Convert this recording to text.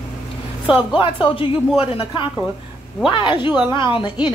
So if God told you you're more than a conqueror, why is you allowing the enemy